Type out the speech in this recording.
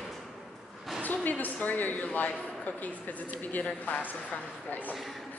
This will be the story of your life, cookies, because it's a beginner class in front of you guys.